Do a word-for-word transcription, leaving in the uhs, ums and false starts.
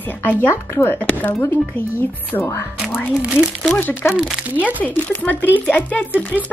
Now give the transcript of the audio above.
А я открою это голубенькое яйцо. Ой, здесь тоже конфеты. И посмотрите, опять сюрприз.